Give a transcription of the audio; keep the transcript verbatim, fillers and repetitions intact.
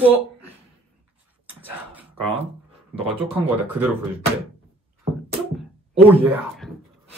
어? 자, 잠깐. 너가 쪽한 거 내가 그대로 보여줄게. 오, 예.